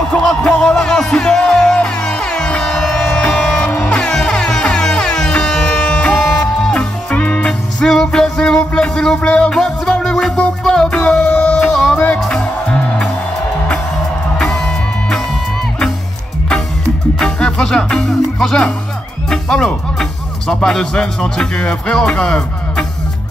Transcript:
Encore à croire en la race humaine. S'il vous plaît, s'il vous plaît, s'il vous plaît, un maximum de bruit pour Pablo Mix. Eh, prochain, Pablo. On sort pas de scène sans checker frérot quand même.